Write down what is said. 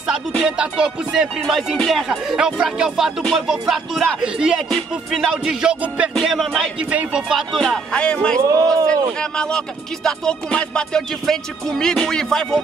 Tenta toco, sempre nós enterra. É o fraco, é o fato, pois vou fraturar. E é tipo final de jogo, perdendo a Nike vem, vou faturar. Aê, mas você não é maloca, quis dar toco, mas bateu de frente comigo e vai voltar.